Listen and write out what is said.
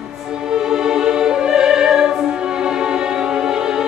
(no speech)